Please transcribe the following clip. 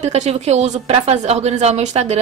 Aplicativo que eu uso pra organizar o meu Instagram.